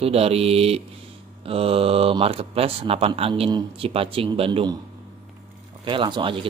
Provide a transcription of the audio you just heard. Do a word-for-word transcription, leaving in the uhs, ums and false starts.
Itu dari eh, marketplace Senapan Angin Cipacing Bandung. Oke, langsung aja kita.